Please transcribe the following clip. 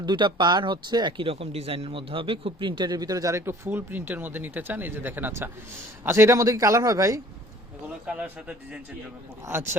দুইটা পার হচ্ছে একই রকম ডিজাইনের মধ্যে হবে, খুব প্রিন্টের ভিতরে। যারা একটু ফুল প্রিন্টের মধ্যে নিতে চান, এই যে দেখেন। আচ্ছা আচ্ছা, এটার মধ্যে কি কালার হয় ভাই? এগুলো কালার সাথে ডিজাইন চেঞ্জ হবে। আচ্ছা।